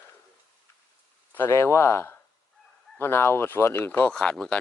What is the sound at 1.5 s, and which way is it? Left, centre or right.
Speech, left.